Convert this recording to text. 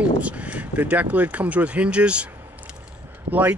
The deck lid comes with hinges, lights.